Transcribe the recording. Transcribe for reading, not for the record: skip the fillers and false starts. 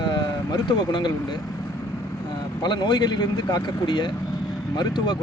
மருத்துவ குணங்கள் உண்டு. பல நோய்களிலிருந்து காக்கக்கூடிய மருத்துவ.